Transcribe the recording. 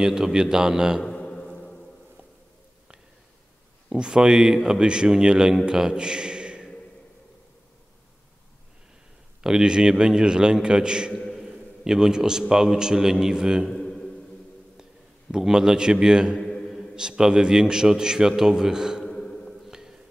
Tobie dane. Ufaj, aby się nie lękać. A gdy się nie będziesz lękać, nie bądź ospały czy leniwy. Bóg ma dla ciebie sprawy większe od światowych.